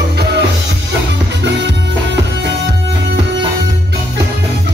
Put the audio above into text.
(no speech)